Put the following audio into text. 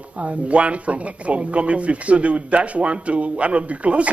And one from coming fifth. So they would dash one to one of the clubs.